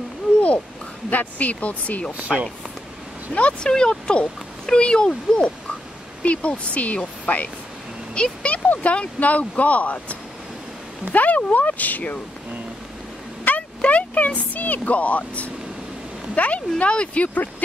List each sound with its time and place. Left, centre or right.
1.1 s speech: left
2.1 s speech: right
3.3 s speech: left
11.1 s speech: left
13.4 s vehicle: left
13.8 s speech: left